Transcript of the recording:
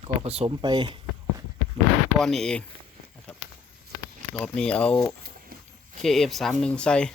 ก็ผสมไป เมื่อก้อนนี่เองนะครับ รอบนี้เอา KF31 ใส่